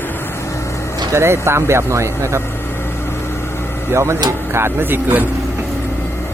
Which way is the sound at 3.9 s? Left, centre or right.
Right.